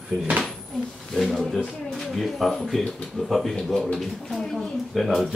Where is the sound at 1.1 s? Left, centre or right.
Centre.